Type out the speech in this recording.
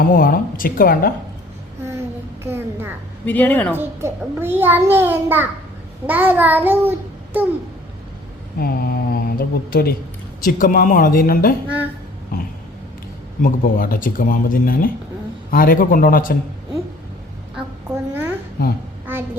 മാമു വേണം, ചിക്ക വേണ്ട. ബിരിയാണി വേണോ? ബിരിയാണി വേണ്ട. കുത്തും. ആ, അത് കുത്തൊടി. ചിക്കൻ മാമ ആണോ തിന്നണ്ടേ? ആ. നമുക്ക് പോവാട്ടോ ചിക്കൻ മാമ തിന്നാൻ. ആരെയൊക്കെ കൊണ്ടുപോകണം അച്ഛൻ? അക്കുന. ആ.